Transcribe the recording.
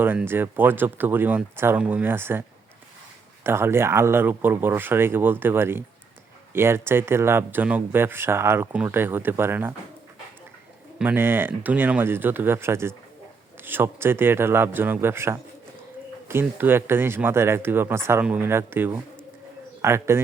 করেন যে পর্যাপ্ত পরিমাণ চারণভূমি আছে, তাহলে আল্লাহর উপর ভরসা রেখে বলতে পারি এর চাইতে লাভজনক ব্যবসা আর কোনোটাই হতে পারে না। মানে দুনিয়ার মাঝে যত ব্যবসা আছে সবচাইতে এটা লাভজনক ব্যবসা। কিন্তু একটা জিনিস মাথায় রাখতে হবে, আপনার চারণভূমি রাখতে হইব। আর একটা জিনিস।